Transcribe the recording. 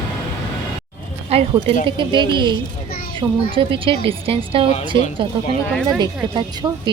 আর hotel থেকে বেরিয়েই সমুদ্র বিচের ডিস্টেন্সটা হচ্ছে যতখানি তোমরা দেখতে পাচ্ছ।